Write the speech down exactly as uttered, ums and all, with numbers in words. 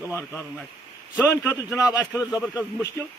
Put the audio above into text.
सवार करन। सन खतर जनाब अस खतर जबरदस्त मुश्किल।